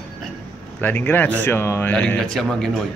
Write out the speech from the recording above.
La ringrazio. La ringraziamo anche noi.